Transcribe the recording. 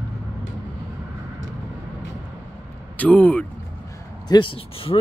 Dude, this is